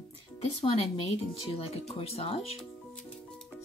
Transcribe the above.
This one I made into like a corsage.